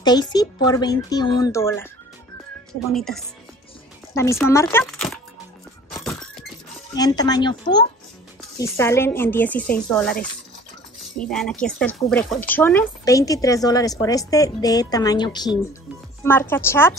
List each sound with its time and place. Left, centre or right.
0.0 s speech: centre
2.9 s speech: centre
5.9 s music: centre
6.9 s speech: centre
11.2 s speech: centre